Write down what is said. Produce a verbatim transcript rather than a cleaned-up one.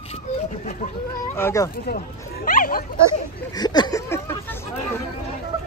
Oh, go.